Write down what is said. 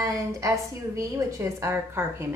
And SUV, which is our car payment.